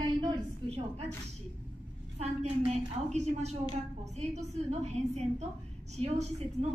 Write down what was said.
害のリスク評価実施。3点目、青木島小学校生徒数の変遷と使用施設の。